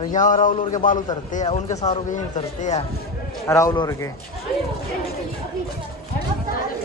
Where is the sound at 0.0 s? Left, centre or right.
Left.